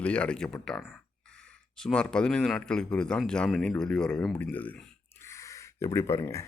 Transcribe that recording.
அடைக்கப்பட்டான். சுமார் 15 நாட்களுக்கு பிறகுதான் ஜாமீனில் வெளிவரவே முடிந்தது. எப்படி பாருங்கள்.